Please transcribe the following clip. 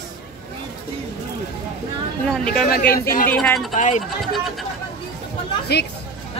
Wala, hindi ko magkaintindihan. 5. 6.